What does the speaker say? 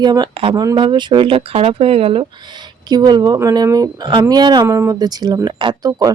আমার এমনভাবে শরীরটা খারাপ হয়ে গেল, কি বলবো, মানে আমি আর আমার মধ্যে ছিলাম না, এত।